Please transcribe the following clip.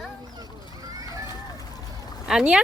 아니야?